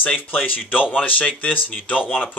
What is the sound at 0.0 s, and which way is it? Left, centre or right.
Speech, left.